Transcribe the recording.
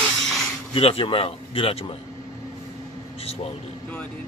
Get off your mouth. Get out your mouth. She swallowed it. No, I didn't.